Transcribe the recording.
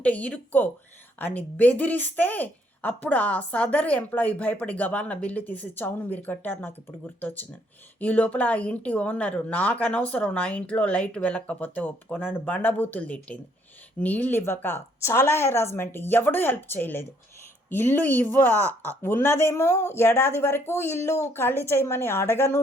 ఇరుక్కో అని బెదిరిస్తే అప్పుడు ఆ సదరు ఎంప్లాయీ భయపడి గబాల్న బిల్లు తీసి, అవును మీరు కట్టారు, నాకు ఇప్పుడు గుర్తొచ్చింది. ఈ లోపల ఆ ఇంటి ఓనరు నాకు అనవసరం, నా ఇంట్లో లైట్ వెలక్కపోతే ఒప్పుకోనని బండబూతులు తిట్టింది. నీళ్ళు ఇవ్వక చాలా హెరాస్మెంట్, ఎవడూ హెల్ప్ చేయలేదు. ఇల్లు ఉన్నదేమో ఏడాది వరకు ఇల్లు ఖాళీ చేయమని అడగను.